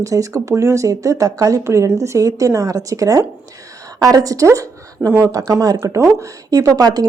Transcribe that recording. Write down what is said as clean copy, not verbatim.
சைஸ்க்கு புளியும் சேர்த்து தக்காளி புளி ரெண்டு சேர்த்து நான் அரைச்சிக்கிறேன். அரைச்சிட்டு நம்ம ஒரு பக்கமாக இருக்கட்டும். இப்போ பார்த்திங்கன்னா.